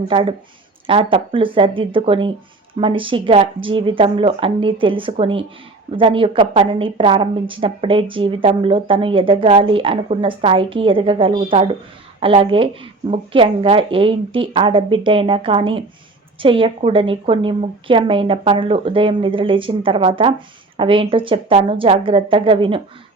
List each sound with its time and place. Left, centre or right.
0.1 s a woman's voice: right